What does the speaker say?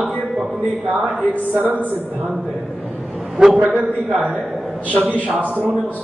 के पकने का एक सरल सिद्धांत है, वो प्रकृति का है। सभी शास्त्रों ने।